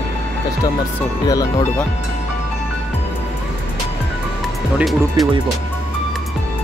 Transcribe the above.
Customers ಇದೆಲ್ಲ ನೋಡುವ. ನೋಡಿ, ಉಡುಪಿ ವೈಭವ್.